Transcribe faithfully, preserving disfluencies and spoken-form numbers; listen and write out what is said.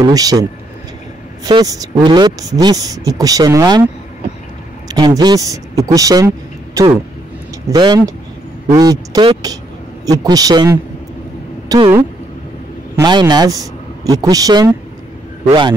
Solution. First, we let this equation one and this equation two. Then we take equation two minus equation one.